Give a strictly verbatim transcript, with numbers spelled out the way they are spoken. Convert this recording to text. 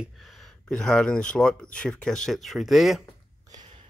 A bit hard in this light, but the shift cassette through there.